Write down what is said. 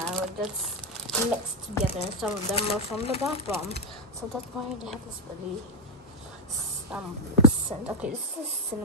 Just mixed together, and some of them are from the bath bomb. So that's why they have this really scent. Okay, this is cinnamon.